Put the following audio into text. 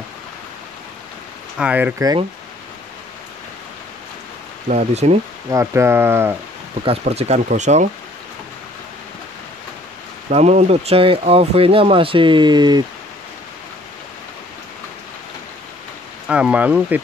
air, geng. Nah, di sini ada bekas percikan gosong. Namun untuk COV-nya masih aman,